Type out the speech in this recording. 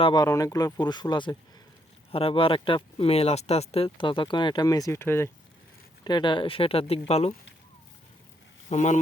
আবার অনেকগুলো পুরুষ ফুল আছে, আর আবার একটা মেল আস্তে আস্তে ততক্ষণ এটা মেচিউর হয়ে যায়। তো এটা সেটার দিক ভালো আমার।